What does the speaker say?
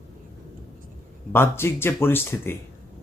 বাহ্যিক যে পরিস্থিতি,